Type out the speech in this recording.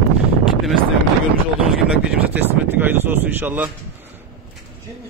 Kitleme sistemimizi görmüş olduğunuz gibi nakliyecimize teslim ettik. Hayırlısı olsun inşallah.